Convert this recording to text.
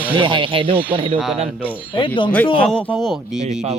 นี่ให้โดกด ให้โดกดนำ เฮ้ย ดวง เฮ้ย ฟาโว ฟาโว ดี ดี ดี